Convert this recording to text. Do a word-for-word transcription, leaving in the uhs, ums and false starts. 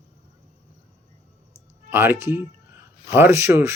আর কি? হর্ষ।